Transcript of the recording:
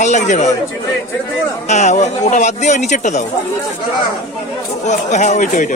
ভালো লাগছে না। হ্যাঁ, ওটা বাদ দিয়ে ওই নিচেরটা দাও। হ্যাঁ, ওইটা।